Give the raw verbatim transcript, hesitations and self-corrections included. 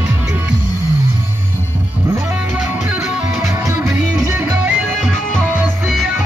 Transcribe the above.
रोवत रोवत भीज गइल।